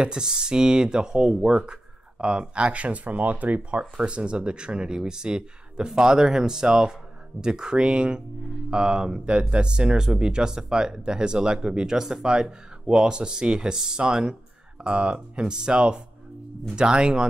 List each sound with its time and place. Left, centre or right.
0.0 s speech: centre; by 3.8 s right
3.9 s speech: right